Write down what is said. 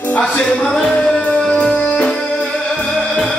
I said, Mama.